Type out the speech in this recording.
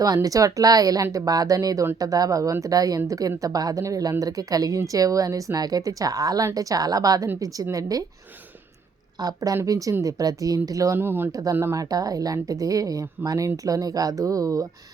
అన్ని చోట్ల ఇలాంటి బాధ అనేది ఉంటుందా? భగవంతుడా, ఎందుకు ఇంత బాధని వీళ్ళందరికీ కలిగించావు అనేసి నాకైతే చాలా అంటే చాలా బాధ అనిపించిందండి. అప్పుడు అనిపించింది ప్రతి ఇంటిలోనూ ఉంటుందన్నమాట ఇలాంటిది, మన ఇంట్లోనే కాదు.